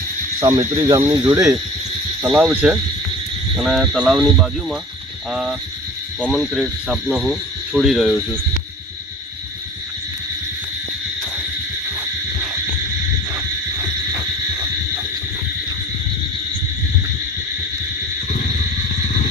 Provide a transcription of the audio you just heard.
સામેત્રી ગામની જોડે તલાવ છે અને તલાવની બાજુમાં આ કોમન ક્રેટ સાપને હું છોડી રહ્યો છું.